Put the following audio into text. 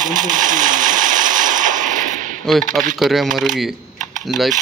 ओए अभी कर रहे हैं हमारे ये लाइव।